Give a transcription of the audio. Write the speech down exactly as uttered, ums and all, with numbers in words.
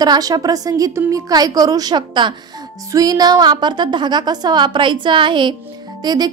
तर अशा प्रसंगी तुम्ही काय करू शकता, सुई न वापरता धागा कसा वापरायचा आहे ते देखील.